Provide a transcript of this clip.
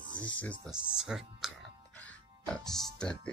This is the secret study.